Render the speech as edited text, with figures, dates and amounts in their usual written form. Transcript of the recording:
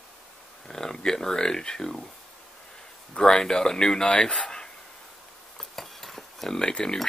And I'm getting ready to grind out a new knife and make a new